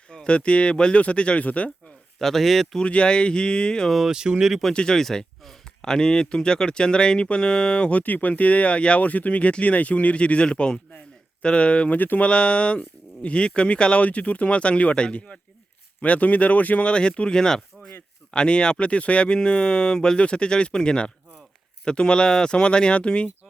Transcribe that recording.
तर ते बलदेव 47 होतं. हो. तर आता हे तूर जी आहे ही शिवनेरी 45 आहे. हो. आणि तुमच्याकडे चंद्रायणी पण होती, पण ते यावर्षी तुम्ही घेतली नाही शिवनेरीचे रिझल्ट पाहून. नाही नाही. तर म्हणजे तुम्हाला ही कमी कालावधीची तूर तुम्हाला चांगली वाटायली. चांगली वाटते ना. म्हणजे तुम्ही दरवर्षी मग आता हे तूर घेणार? हो, हेच. आणि आपलं ते सोयाबीन बलदेव 47 पण घेणार? हो. तर तुम्हाला समाधानी आहात तुम्ही? हो.